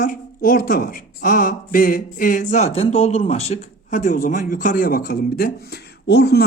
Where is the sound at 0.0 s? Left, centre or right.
Left.